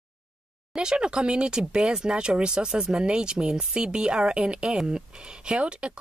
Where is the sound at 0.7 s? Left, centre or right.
Centre.